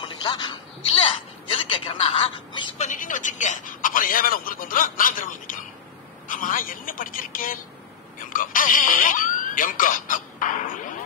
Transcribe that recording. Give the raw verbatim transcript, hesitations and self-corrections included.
பண்றீங்களா? இல்ல எது கேக்குறேன்னா மிஸ் பண்ணிட்டீங்கன்னு வச்சுக்கங்க, அப்புறம் ஏன் வேலை உங்களுக்கு வந்துடும், நான் தெருவில் நிக்கிறேன். ஆமா, என்ன படிச்சிருக்கேன்? M Com. M Com.